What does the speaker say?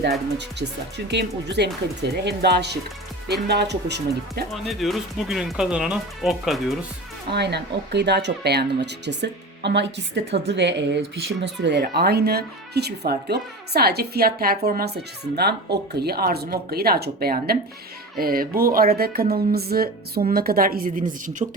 Ederdim açıkçası. Çünkü hem ucuz hem kaliteli hem daha şık. Benim daha çok hoşuma gitti. Ama ne diyoruz? Bugünün kazananı Okka diyoruz. Aynen, Okka'yı daha çok beğendim açıkçası. Ama ikisi de tadı ve pişirme süreleri aynı. Hiçbir fark yok. Sadece fiyat performans açısından Okka'yı, Arzum Okka'yı daha çok beğendim. Bu arada kanalımızı sonuna kadar izlediğiniz için çok